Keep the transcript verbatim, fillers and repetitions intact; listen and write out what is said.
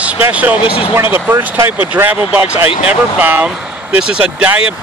Special, this is one of the first type of Drabble bugs I ever found. This is a